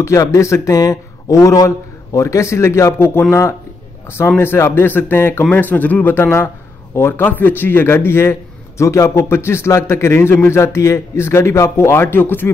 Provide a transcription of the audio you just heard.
कि आप देख सकते हैं ओवरऑल। और कैसी लगी आपको कोना सामने से आप देख सकते हैं, कमेंट्स में ज़रूर बताना। और काफ़ी अच्छी ये गाड़ी है जो कि आपको 25 लाख तक के रेंज में मिल जाती है। इस गाड़ी पे आपको RTO कुछ भी।